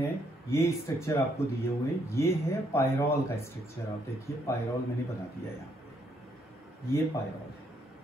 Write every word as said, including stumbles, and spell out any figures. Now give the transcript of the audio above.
ये स्ट्रक्चर आपको दिए हुए हैं, ये है पायरॉल का स्ट्रक्चर। आप देखिए पायरॉल मैंने बना दिया यहाँ पे, ये पायरॉल है।